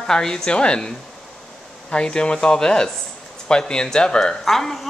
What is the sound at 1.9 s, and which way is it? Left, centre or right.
Speech, centre.